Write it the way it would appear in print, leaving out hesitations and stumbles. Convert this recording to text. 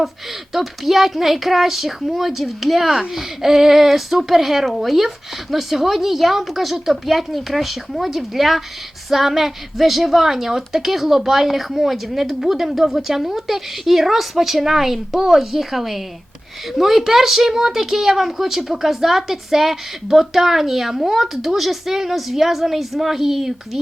Топ-5 найкращих модів для супергероїв. Но сьогодні я вам покажу топ-5 найкращих модів для саме виживання. От таких глобальних модів. Не будемо довго тягнути і розпочинаємо. Поїхали! Ну і перший мод, який я вам хочу показати, це Ботанія. Мод дуже сильно зв'язаний з магією квітів.